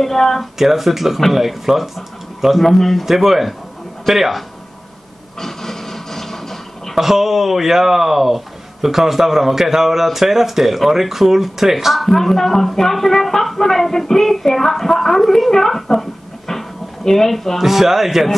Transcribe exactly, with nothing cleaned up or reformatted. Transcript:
Eða? Gera fullkominn leik, flott, flott. Tilbúin, byrja. Ó, já. Þú komst áfram, ok, þá eru það tveir eftir. Orri Cool Tricks. Alltaf sá sem er að fastna með þessum tré, hann, hann vinnur alltaf. Ég veit það. Það er ekki.